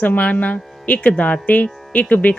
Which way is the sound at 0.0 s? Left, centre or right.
Left.